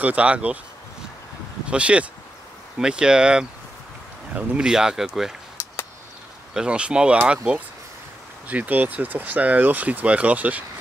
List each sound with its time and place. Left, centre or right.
0.0 s speech: centre
1.7 s speech: centre
6.5 s speech: centre